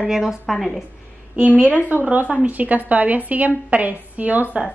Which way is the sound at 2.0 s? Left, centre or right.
Right.